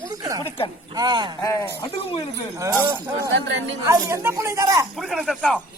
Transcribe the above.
புடுக்கன். அது எந்த புள்ளை தர? புடுக்கன் சத்தம்.